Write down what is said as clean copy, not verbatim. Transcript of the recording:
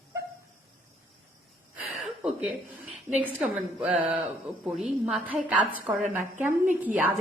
ওকে, next comment পড়ি। মাথায় কাজ করে না, কেমনে কি আজ।